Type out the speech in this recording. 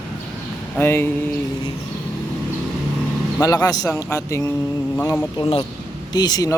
Ay malakas ang ating mga motor na TC na.